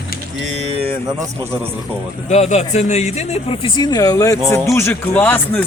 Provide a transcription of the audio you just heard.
І на нас можна розраховувати. Да, це не єдиний професійний, але це дуже класне.